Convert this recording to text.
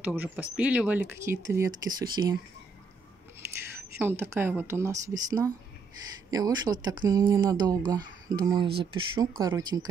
Тоже поспиливали какие-то ветки сухие. В общем, вот такая вот у нас весна. Я вышла так ненадолго. Думаю, запишу коротенько.